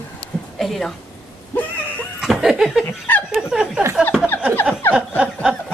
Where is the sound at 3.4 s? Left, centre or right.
Centre.